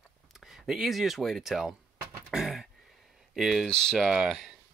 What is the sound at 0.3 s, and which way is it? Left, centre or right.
Speech, centre.